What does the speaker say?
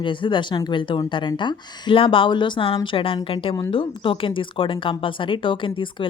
చేసి దర్శనానికి వెళ్తూ ఉంటారంట. ఇలా బావుల్లో స్నానం చేయడానికంటే ముందు టోకెన్ తీసుకోవడం కంపల్సరీ. టోకెన్ తీసుకు.